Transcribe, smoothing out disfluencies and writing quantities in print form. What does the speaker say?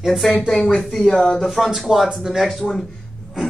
And same thing with the front squats in the next one.